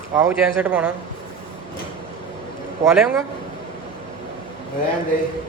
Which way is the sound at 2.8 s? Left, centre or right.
Centre.